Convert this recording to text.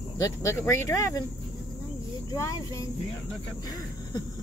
Look at where you're driving. You're driving. Yeah, look up there.